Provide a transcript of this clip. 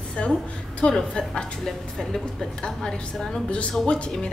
ሰሩ ቶሎ ፈጥናችሁ ለምትፈልጉት በጣም አሪፍ ስራ ነው። ብዙ ሰዎች ኢሜል